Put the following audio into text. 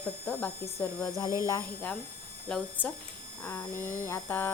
फक्त, बाकी सर्व झालेलं आहे काम ब्लाऊजचं. आणि आता.